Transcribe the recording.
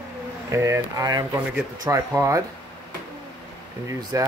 And I am going to get the tripod and use that.